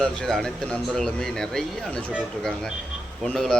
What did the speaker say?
செய்த அனைத்து நண்பர்களுமே நிறைய அனுப்பிச்சி விட்டுட்ருக்காங்க. பொண்ணுகளாக.